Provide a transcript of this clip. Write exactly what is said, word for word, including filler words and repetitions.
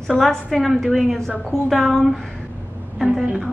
So last thing I'm doing is a cool down, and then I'll